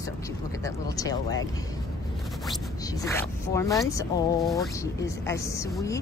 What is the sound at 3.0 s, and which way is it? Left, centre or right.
Speech, centre.